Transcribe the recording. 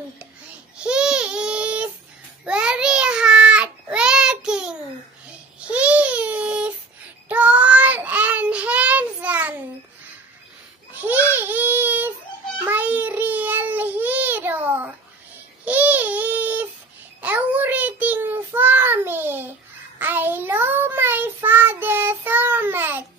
He is very hard working. He is tall and handsome. He is my real hero. He is everything for me. I love my father so much.